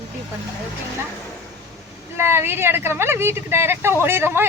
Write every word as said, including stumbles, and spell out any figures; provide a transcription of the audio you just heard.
Continue பண்ணுங்க, ஓகேங்களா? இல்லை வீடியோ எடுக்கிறோமா இல்லை வீட்டுக்கு டைரெக்டாக ஓடிடுறோமா?